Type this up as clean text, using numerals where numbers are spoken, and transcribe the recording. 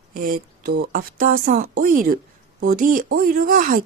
アフターサンオイル、ボディオイルが入っ